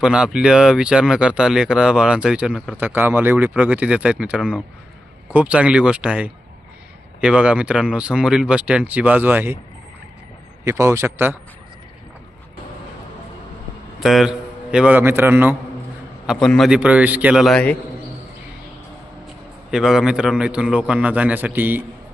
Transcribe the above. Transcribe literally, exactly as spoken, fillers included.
पण आपल्या विचार न करता, लेकरा बाळांचा विचार न करता कामाला एवढी प्रगती देत आहेत मित्रांनो, खूप चांगली गोष्ट आहे. हे बघा मित्रांनो, समोरील बसस्टँडची बाजू आहे, हे पाहू शकता. तर हे बघा मित्रांनो, आपण मध्ये प्रवेश केलेला आहे. हे बघा मित्रांनो, इथून लोकांना जाण्यासाठी.